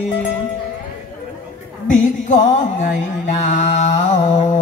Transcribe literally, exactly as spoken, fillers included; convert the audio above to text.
Biết có ngày nào.